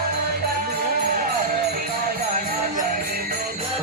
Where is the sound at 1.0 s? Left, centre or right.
Right.